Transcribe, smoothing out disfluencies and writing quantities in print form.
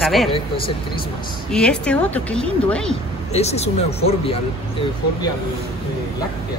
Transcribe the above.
A ver. Correcto, es el Christmas. Y este otro, qué lindo él. Ese es una euforbia, euforbia láctea.